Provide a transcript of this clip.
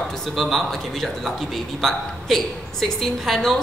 To Supermom, I can reach out to Lucky Baby, but hey, 16 panels.